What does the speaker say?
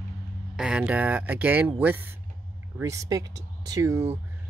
And again, with respect to